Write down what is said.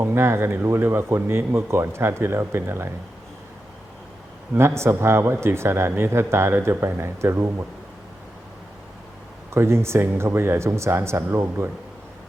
องหน้ากันนี่รู้เลยว่าคนนี้เมื่อก่อนชาติที่แล้วเป็นอะไรณสภาวะจิตขนาดนี้ถ้าตายเราจะไปไหน จะรู้หมด ก็ยิ่งเซ็งเข้าไปใหญ่สงสารสัตว์โลกด้วย